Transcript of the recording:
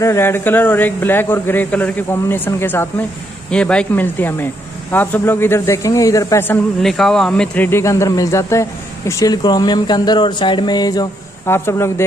Red colour और एक black और ग्रे कलर के कॉम्बिनेशन के साथ में ये बाइक मिलती है हमें। आप सब लोग इधर देखेंगे, इधर पैशन लिखा हुआ हमें 3D के अंदर मिल जाता है, स्टील क्रोमियम के अंदर। और साइड में ये जो आप सब लोग देख।